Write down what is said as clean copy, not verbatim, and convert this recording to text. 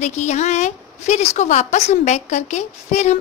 देखिए यहाँ आए, फिर इसको वापस हम बैक करके फिर हम